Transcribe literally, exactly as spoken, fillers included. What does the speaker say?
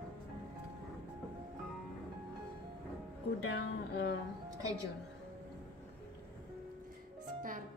Udang um, Cajun. Spare.